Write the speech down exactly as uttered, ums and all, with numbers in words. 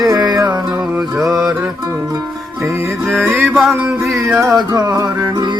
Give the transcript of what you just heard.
আনো ঝড়, তুমি নিজেই বান্ধিয়া ঘর।